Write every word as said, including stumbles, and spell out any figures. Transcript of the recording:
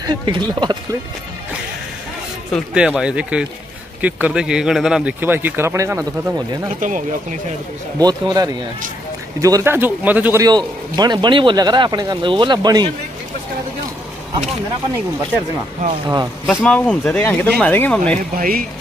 बात करें। चलते हैं भाई। देखिए किक कर, देखिए गणे नाम देखिए भाई, किक कर अपने का ना तो खत्म हो गया ना, खत्म हो गया अपनी साइड पे। बहुत कम रह रही है जो करता जो मतलब जो करियो बनी बनी बोला करा अपने का, वो बोला बनी। अपन अपन नहीं घूम पाते हर जगह। हाँ बस में घूमते थे, आगे तो घुमा देंगे हमने भाई।